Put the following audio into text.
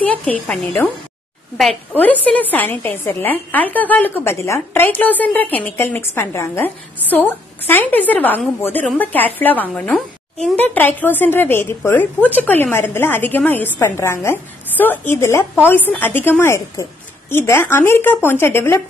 Kill பண்ணிடும். But ஒரு சில சானிடைசர்ல ஆல்கஹாலுக்கு பதிலா ட்ரைக்ளோசன்ற கெமிக்கல் மிக்ஸ் பண்றாங்க. சோ சானிடைசர் வாங்கும் போது ரொம்ப கேர்ஃபுல்லா வாங்கணும். இந்த ட்ரைக்ளோசன்ற வேதிப்பொருள் பூச்சிக்கொல்லி மருந்துல அதிகமா யூஸ் பண்றாங்க. சோ இதுல பாய்சன் அதிகமா இருக்கு. இத அமெரிக்கா போன்ற டெவலப்